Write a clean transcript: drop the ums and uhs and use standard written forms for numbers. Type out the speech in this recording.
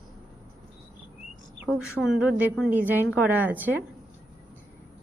খুব সুন্দর দেখুন ডিজাইন করা আছে।